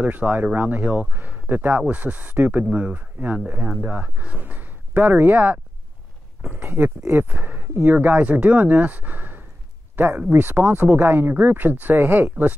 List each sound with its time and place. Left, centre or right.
0.0 s speech: right
6.6 s speech: right